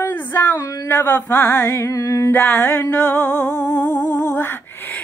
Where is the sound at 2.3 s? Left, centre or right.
Left.